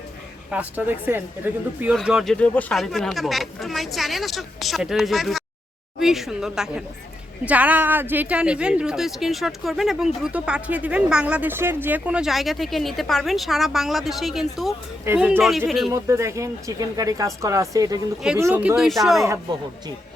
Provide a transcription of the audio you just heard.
কাজটা দেখছেন, এটা কিন্তু পিওর জর্জেটের উপর 3.5 হাত বহর। Back to my channel. এটার এই যে খুবই সুন্দর দেখেন। যারা যেটা নেবেন দ্রুত স্ক্রিনশট করবেন এবং দ্রুত পাঠিয়ে দিবেন। বাংলাদেশের যে কোনো জায়গা থেকে নিতে পারবেন, সারা বাংলাদেশেই কিন্তু এই যে হোম ডেলিভারি। জর্জেটের মধ্যে দেখেন চিকেন কারি কাজ করা আছে, এটা কিন্তু খুবই এগুলো কি সুন্দর। এটা 200? 2.5 হাত বহর। জি।